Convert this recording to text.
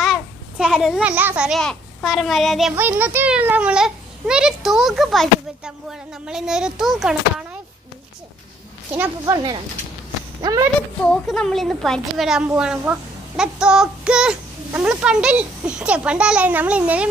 ചാനലല്ല, sorry, പരമരാതി. അപ്പോൾ ഇന്നത്തെ video നമ്മൾ ഇന്നൊരു തോക്ക് പരിചയപ്പെടുത്താൻ പോവാണ്. നമ്മൾ ഇന്നൊരു തോക്കാണ് കാണാൻ വിളിച്ച് പിന്നെ അപ്പോൾ പറഞ്ഞുതരാം. നമ്മളൊരു തോക്ക് നമ്മളിന്ന് പരിചയപ്പെടാൻ പോവാണ്. അപ്പോൾ ഇവിടെ തോക്ക് നമ്മൾ പണ്ടല്ല, നമ്മൾ ഇന്നലെ.